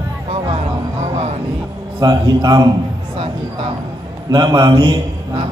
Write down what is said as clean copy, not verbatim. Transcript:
ภวาภวานิ สหิตัม สหิตัง นะมามิ นะ